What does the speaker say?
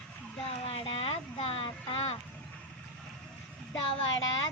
దవడ దాత, దవడ.